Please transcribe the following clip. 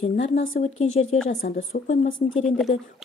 Арнасы өткен жерде жасанды су қоймасының тереңдігі.